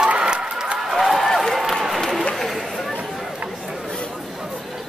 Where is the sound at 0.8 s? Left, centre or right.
Centre.